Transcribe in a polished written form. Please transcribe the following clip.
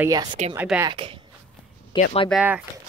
Yes, get my back. Get my back.